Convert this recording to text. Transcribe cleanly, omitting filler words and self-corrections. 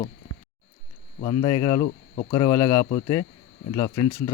100 ఎకరాలు ఒక్కరి వల్ల కాకపోతే ఇట్లా ఫ్రెండ్స్ ఉంటారు.